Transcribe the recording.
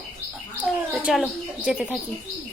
তো চলো যেতে থাকি।